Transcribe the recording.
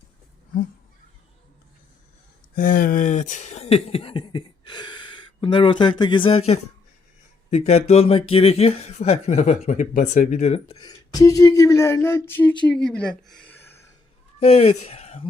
Evet. Bunlar ortalıkta gezerken dikkatli olmak gerekiyor. Farkına varmayıp basabilirim. Civciv gibiler lan, civciv gibiler. Evet.